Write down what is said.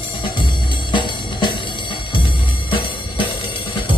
(no speech)